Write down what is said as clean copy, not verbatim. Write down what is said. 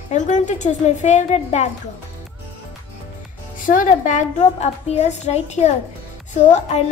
I'm going to choose my favorite backdrop. So the backdrop appears right here. So I